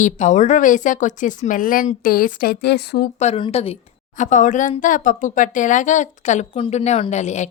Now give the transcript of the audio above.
ఈ పౌడర్ వేసాక వచ్చే smell and taste అయితే సూపర్ ఉంటుంది. ఆ పౌడర్ అంతా పప్పుకు పట్టేలాగా కలుపుకుంటూనే ఉండాలి.